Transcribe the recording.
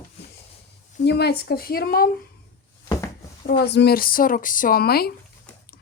Німецька фірма. Розмір 47.